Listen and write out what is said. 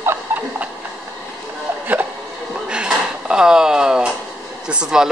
This is my.